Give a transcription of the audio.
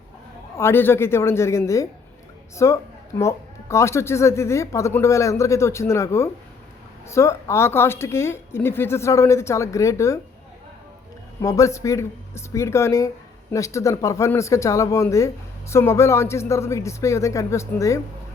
Audio Jack అయితే ఇవ్వడం జరిగింది. సో కాస్ట్ వచ్చేసి అయితే ఇది 11,500కి అయితే వచ్చింది నాకు. సో ఆ కాస్ట్కి ఇన్ని ఫీచర్స్ రావడం అనేది చాలా great. Mobile speed కానీ నెక్స్ట్ దాని పర్ఫార్మెన్స్ కానీ చాలా బాగుంది. So mobile on చేసిన తర్వాత మీకు డిస్ప్లే ఈ విధంగా కనిపిస్తుంది.